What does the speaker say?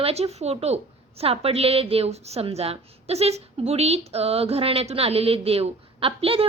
देवाचे फोटो सापडलेले देव समजा, तसेच बुडीत घराण्यातून आलेले देव आपल्या.